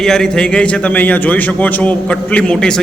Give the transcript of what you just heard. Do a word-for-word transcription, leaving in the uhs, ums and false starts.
તૈયારી થઈ ગઈ છે. તમે અહીંયા જોઈ શકો છો કેટલી મોટી.